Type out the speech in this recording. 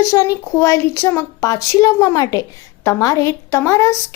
ત્વચાની ખોવાયેલી ચમક પાછી લાવવા માટે તમારે તમારા.